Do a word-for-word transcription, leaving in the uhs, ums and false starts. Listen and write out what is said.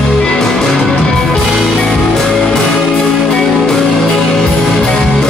(no speech)